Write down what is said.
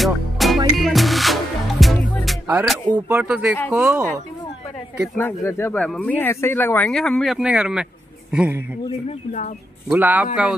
White वाले। अरे ऊपर तो देखो कितना गजब है मम्मी, ऐसे ही लगवाएंगे हम भी अपने घर में। वो देखना गुलाब, गुलाब का।